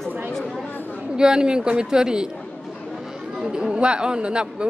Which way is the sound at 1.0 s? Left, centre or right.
Centre.